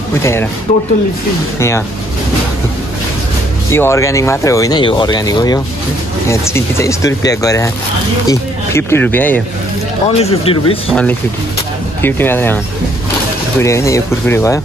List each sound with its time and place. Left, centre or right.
0.2 s speech: centre
3.7 s speech: centre
10.0 s speech: centre
10.9 s speech: centre
13.6 s speech: centre